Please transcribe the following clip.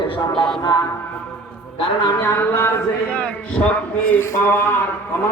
সম্ভব না, কারণ আমি আল্লাহর যে শক্তি পাওয়ার।